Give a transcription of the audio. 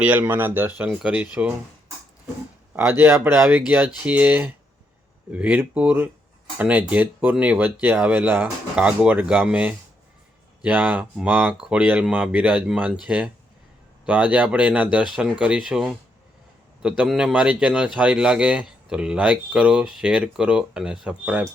ખોડિયારમાંના દર્શન કરીશું. આજે આપણે આવી ગયા છીએ વીરપુર અને જેતપુરની વચ્ચે આવેલા કાગવડ ગામે, જ્યાં મા ખોડિયારમાં બિરાજમાન છે. તો આજે આપણે એના દર્શન કરીશું. તો તમને મારી ચેનલ સારી લાગે તો લાઈક કરો, શેર કરો અને સબસ્ક્રાઈબ.